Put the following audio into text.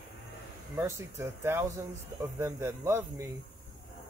Mercy to thousands of them that love me,